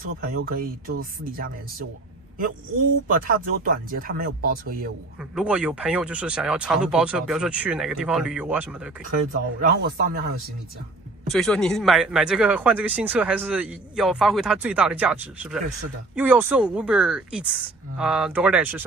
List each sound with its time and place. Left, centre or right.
0.5 s speech: right
3.1 s speech: right
5.3 s a man's voice: centre
9.1 s speech: right
11.2 s a man's voice: centre